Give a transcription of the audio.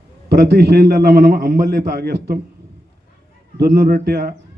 ప్రతి చేనులలో మనం అంబల్లే తాగేస్తాం, జొన్న రొట్టె.